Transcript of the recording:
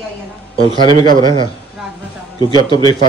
और खाने में क्या बनाएगा? क्योंकि अब तो ब्रेकफास्ट।